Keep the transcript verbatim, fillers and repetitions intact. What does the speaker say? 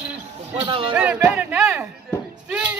என்னுடைய பேர் என்ன? ஸ்ரீ.